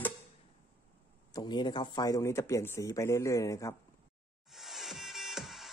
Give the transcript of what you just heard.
ตรงนี้นะครับ ไฟตรงนี้จะเปลี่ยนสีไปเรื่อยๆนะครับ